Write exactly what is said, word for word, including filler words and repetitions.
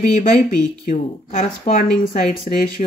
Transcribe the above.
B by P Q. Corresponding sides ratio.